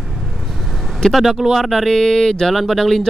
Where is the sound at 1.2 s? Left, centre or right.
Centre.